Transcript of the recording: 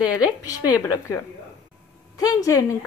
Pişmeye bırakıyorum. Tencerenin